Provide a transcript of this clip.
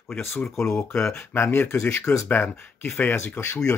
Hogy a szurkolók már mérkőzés közben kifejezik a súlyos